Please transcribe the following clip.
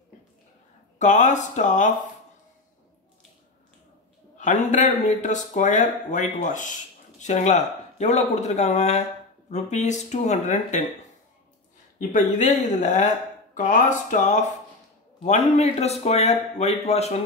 Cost of 100 metre square white wash, சரிங்களா? எவ்வளோ கொடுத்துருக்காங்க? ₹210. இப்போ இதே இதில் cost of 1 metre square white wash வந்து.